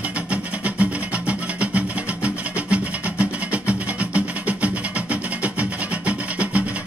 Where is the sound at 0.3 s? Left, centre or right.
Right.